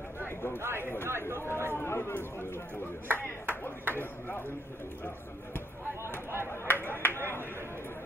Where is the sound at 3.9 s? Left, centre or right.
Left.